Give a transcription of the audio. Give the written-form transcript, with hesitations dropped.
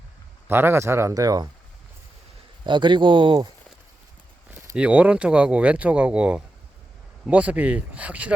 발화가 잘 안 돼요. 그리고 이 오른쪽하고 왼쪽하고 모습이 확실하게.